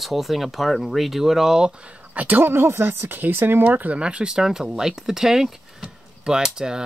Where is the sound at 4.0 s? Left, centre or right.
Centre.